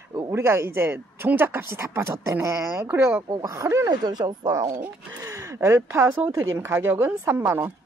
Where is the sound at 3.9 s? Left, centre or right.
Right.